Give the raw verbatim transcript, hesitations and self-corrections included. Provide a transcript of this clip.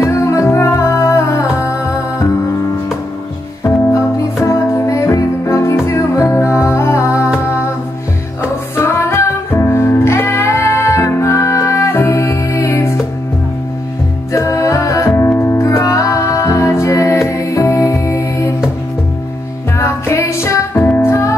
Mo ghrá. Ach ní fhágfaidh mé riamh an rachaidh tú mo lámh. Ó fan liom ar mo thaobh do ghrá Dé. Nach é seo.